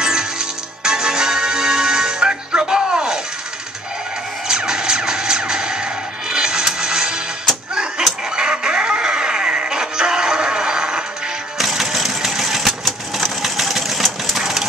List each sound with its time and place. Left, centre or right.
0.0 s music: centre
4.5 s music: centre
8.4 s music: right
11.5 s a sound: centre
13.4 s sewing machine: centre
14.4 s a sound: centre